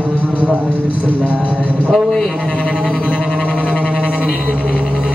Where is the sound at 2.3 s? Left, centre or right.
Right.